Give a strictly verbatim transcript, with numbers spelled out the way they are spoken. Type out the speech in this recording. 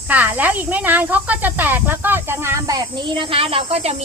ค่ะ แล้วอีกไม่นานเขาก็จะแตกแล้วก็จะงามแบบนี้นะคะ เราก็จะมี